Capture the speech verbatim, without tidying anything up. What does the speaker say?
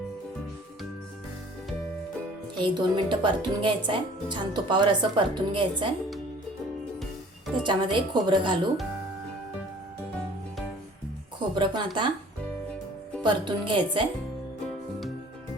हे एक दोन मिनटं परतून घ्यायचं आहे. छान तुपावर असं परतून घ्यायचं आहे. त्याच्यामध्ये खोबरं घालू. खोबरं पण आता परतून घ्यायचं आहे.